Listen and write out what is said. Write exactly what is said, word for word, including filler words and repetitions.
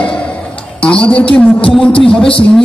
আমাদেরকে মুখ্যমন্ত্রী হবে সেই নিয়ে।